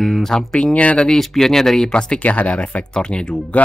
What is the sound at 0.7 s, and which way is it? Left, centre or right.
Speech, left.